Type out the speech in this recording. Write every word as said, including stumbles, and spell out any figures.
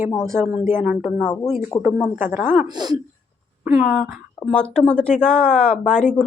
అవసరం ఉంది అని అంటున్నావు? ఇది కుటుంబం కదరా. మొట్టమొదటిగా భార్య.